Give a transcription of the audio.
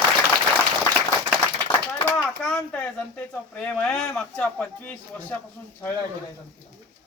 साहेब, आकांत आहे, जनतेचं प्रेम आहे. मागच्या 25 वर्षापासून छळल्या गेलंय जनतेला.